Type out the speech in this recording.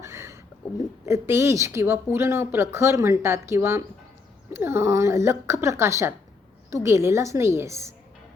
तेज किंवा पूर्ण प्रखर म्हणतात किंवा लख प्रकाशात तू गेलेलाच नाही आहेस.